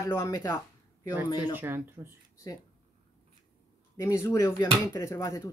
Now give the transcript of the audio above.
A metà più o meno. Verso il centro, sì. Sì. Le misure ovviamente le trovate tutte.